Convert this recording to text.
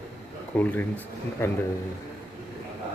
Cool drinks and.